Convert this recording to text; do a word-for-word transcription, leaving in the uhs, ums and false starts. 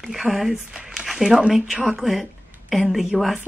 Because they don't make chocolate in the U S.